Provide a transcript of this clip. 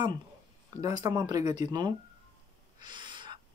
De asta m-am pregătit, nu?